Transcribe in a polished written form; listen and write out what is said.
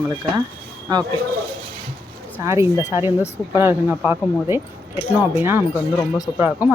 உங்களுக்கு. Okay, sorry, இந்த சாரீ வந்து சூப்பராக இருக்குங்க. பார்க்கும் போதே கட்டணும் அப்படின்னா நமக்கு வந்து ரொம்ப சூப்பராக இருக்கும்.